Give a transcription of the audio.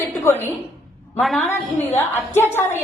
పెట్టుకొని మా నాన్న మీద అత్యాచారం.